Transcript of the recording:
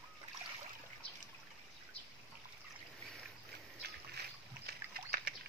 (no speech)